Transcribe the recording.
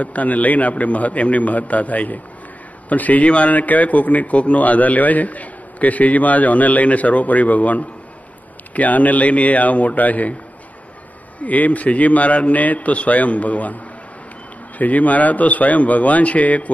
મહત્તાને લઈને આપણે એમની મહત્તા થાય છે. પણ શ્રીજી મહારાજને કહેવાય કોકનો આધાર લેવાય છે કે શ્રીજી મહારાજ આને લઈને સર્વોપરી ભગવાન, કે આને લઈને એ આ મોટા છે. એમ શ્રીજી મહારાજને તો સ્વયં ભગવાન, શ્રીજી મહારાજ તો સ્વયં ભગવાન છે. એ.